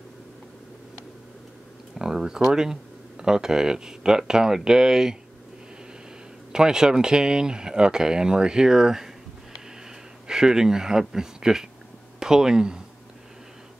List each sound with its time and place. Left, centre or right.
2.0 s speech: centre
6.5 s speech: centre
10.2 s speech: centre